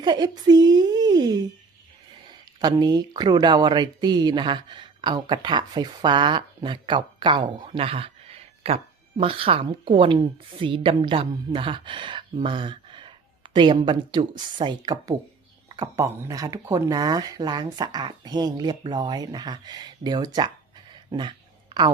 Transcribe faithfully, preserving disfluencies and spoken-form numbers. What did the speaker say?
ค่ะ FC ตอนนี้ครูดาววาไรตี้นะคะ เอากระทะไฟฟ้านะเก่าๆนะคะ กับมะขามกวนสีดำๆนะคะ มา เตรียมบรรจุใส่กระปุกกระป๋องนะคะ ทุกคนนะล้างสะอาดแห้งเรียบร้อยนะคะ เดี๋ยวจะนะเอา